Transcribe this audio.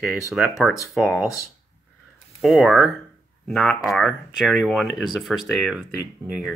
Okay, so that part's false. Or, not R, January 1 is the first day of the new year.